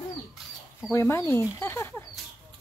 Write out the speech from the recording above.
Kuya Manny.